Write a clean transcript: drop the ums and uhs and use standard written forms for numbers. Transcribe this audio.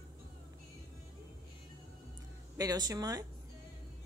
Bel oshimai.